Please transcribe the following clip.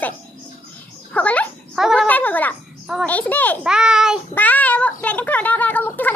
হৈ গ'ল নে? হৈ গ'ল, টাইম হৈ গ'ল আৰু। এৰিছো দেই, বাই বাই। ব্লেংকেটখন অৰ্ডাৰ আকৌ মুক্তিখন।